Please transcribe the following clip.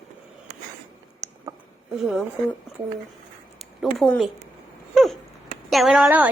โอ้โหพุงพุง ดูพุงดิ อยากไปนอนแล้วเหรอ